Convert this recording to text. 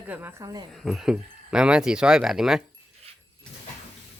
เกิดมาครั้งแรก มามาสิซอยบาดนี้มา